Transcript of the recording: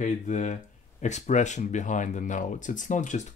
The expression behind the notes. It's not just